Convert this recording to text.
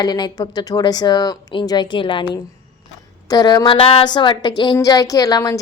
आले नाहीत, फक्त थोडंसं एन्जॉय केलं. आणि तर मला असं वाटतं की एन्जॉय केला म्हणजे.